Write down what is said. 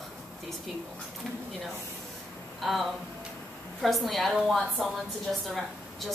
these people, you know. Personally, I don't want someone to just